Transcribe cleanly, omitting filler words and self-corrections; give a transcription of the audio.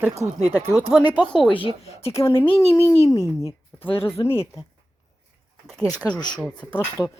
Трикутний такий. От вони похожі, тільки вони міні-міні-міні. От ви розумієте? Так я ж кажу, що це просто.